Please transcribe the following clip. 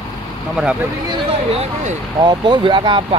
Nomor HP. Apa WA kapan?